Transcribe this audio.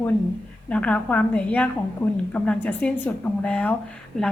คุณนะคะ ความเหนื่อยยากของคุณกำลังจะสิ้นสุดลงแล้วหลัง